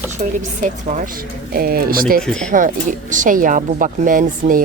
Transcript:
Şöyle bir set var. İşte Manikür. Ha, şey ya bu bak men's nail.